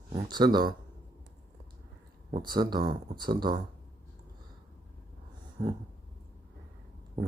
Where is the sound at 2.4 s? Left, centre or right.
Centre.